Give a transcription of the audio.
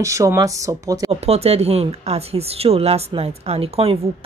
Chioma supported him at his show last night, and he can't even.